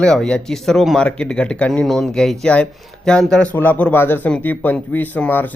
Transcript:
याची सर्व मार्केट घटकांनी नोंद घ्यायची आहे. त्यानंतर सोलापूर बाजार समिती 25 मार्च.